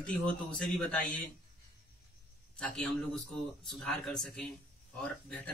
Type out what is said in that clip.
गलती हो तो उसे भी बताइए ताकि हम लोग उसको सुधार कर सकें और बेहतर।